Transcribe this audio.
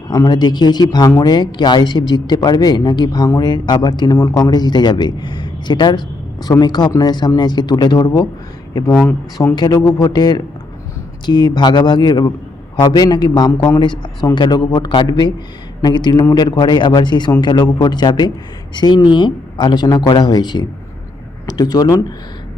আমরা দেখিয়েছি ভাঙড়ে কি আইএসএফ জিততে পারবে নাকি ভাঙড়ে আবার তৃণমূল কংগ্রেস জিতে যাবে, সেটার সমীক্ষা আপনাদের সামনে আজকে তুলে ধরবো। এবং সংখ্যালঘু ভোটের কি ভাগাভাগি হবে নাকি বাম কংগ্রেস সংখ্যালঘু ভোট কাটবে নাকি তৃণমূলের ঘরে আবার সেই সংখ্যালঘু ভোট যাবে, সেই নিয়ে আলোচনা করা হয়েছে। তো চলুন।